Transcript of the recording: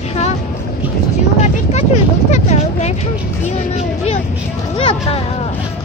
지우가 피카츄를 놓쳤어요. 그래서 지우는 울었어요.